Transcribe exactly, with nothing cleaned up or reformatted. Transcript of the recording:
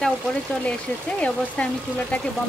উপরে চলে এসেছে। এই অবস্থায় আমি চুলাটাকে বন্ধ।